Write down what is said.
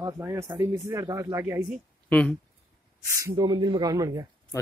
लाए, साड़ी मिसेस अरदास ला के आई सी। 2 मंजिल मकान बन गया।